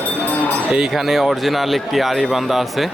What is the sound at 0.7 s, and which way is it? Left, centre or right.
Speech, centre.